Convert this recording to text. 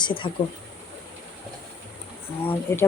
থাকো। আর এটা।